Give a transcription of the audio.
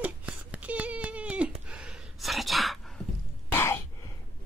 好き。それじゃあ、第。